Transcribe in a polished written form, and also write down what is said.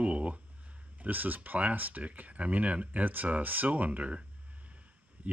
This is plastic. I mean, and it's a cylinder.